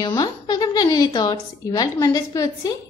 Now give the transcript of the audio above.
Welcome to Nili thoughts. ఇవాళ మన recipe వచ్చి